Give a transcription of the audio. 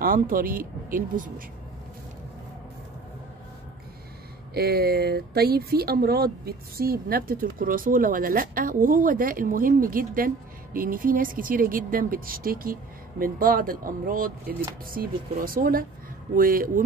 عن طريق البذور. طيب في أمراض بتصيب نبتة الكراسولا ولا لأ؟ وهو ده المهم جدا، لأن في ناس كتيرة جدا بتشتكي من بعض الأمراض اللي بتصيب الكراسولا.